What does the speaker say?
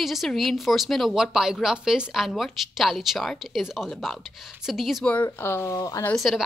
Just a reinforcement of what pie graph is and what TallyChart is all about. So these were another set of